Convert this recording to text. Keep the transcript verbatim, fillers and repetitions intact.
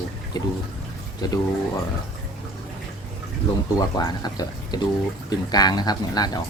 จะดู จะดูเอ่อ ลงตัวกว่านะครับ จะจะดูกึ่งกลางนะครับเนี่ยรากจะออก